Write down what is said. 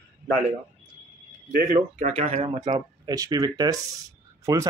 डालेगा। देख लो क्या क्या है, मतलब HP Victus full.